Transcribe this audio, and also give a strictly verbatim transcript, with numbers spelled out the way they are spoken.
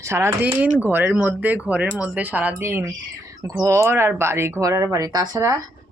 সারাদিন ঘরের মধ্যে ঘরের মধ্যে সারাদিন ঘর আর বাড়ি, ঘর আর বাড়ি। তাছাড়া।